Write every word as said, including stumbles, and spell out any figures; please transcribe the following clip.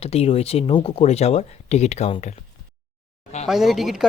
রয়েছে নৌকো করে যাওয়ার ticket counter. Finally ticket.